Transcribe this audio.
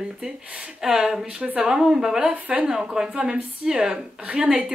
Mais je trouvais ça vraiment, bah voilà, fun, encore une fois, même si rien n'a été